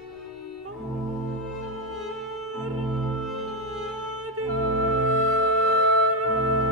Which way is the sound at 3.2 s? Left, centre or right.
Right.